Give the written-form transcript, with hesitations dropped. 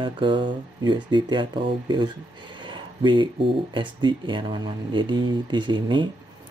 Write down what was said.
Ke USDT atau BUSD ya teman-teman. Jadi di sini.